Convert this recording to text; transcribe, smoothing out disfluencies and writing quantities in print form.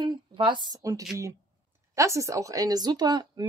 Was und wie. Das ist auch eine super